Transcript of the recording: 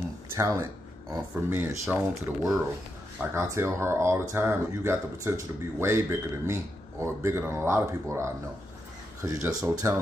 Talent from being shown to the world. Like I tell her all the time, you got the potential to be way bigger than me or bigger than a lot of people that I know because you're just so talented.